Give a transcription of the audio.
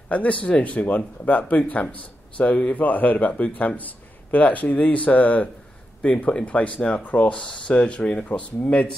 And this is an interesting one about boot camps. So you've might have heard about boot camps, but actually these are being put in place now across surgery and across med.